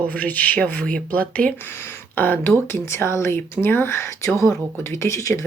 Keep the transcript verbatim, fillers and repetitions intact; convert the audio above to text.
Ще виплати до кінця липня цього року, дві тисячі двадцять.